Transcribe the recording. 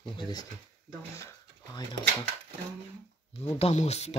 Nu se deschide. Da. Hai, asta. Da, Nu da, mă.